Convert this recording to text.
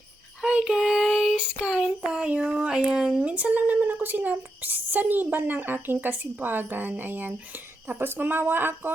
Hi guys! Kain tayo. Ayan, minsan lang naman ako saniban ng aking kasipagan. Ayan. Tapos gumawa ako.